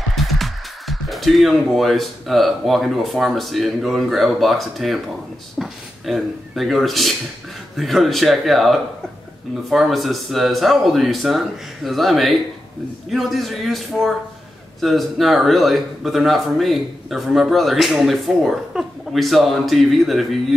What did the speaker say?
Two young boys walk into a pharmacy and go and grab a box of tampons. And they go to check out, and the pharmacist says, "How old are you, son?" He says, "I'm 8. You know what these are used for?" Says, "Not really, but they're not for me. They're for my brother. He's only 4. We saw on TV that if you